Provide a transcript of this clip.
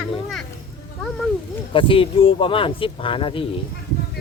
ก็ฉีดอยู่ประมาณ15 นาที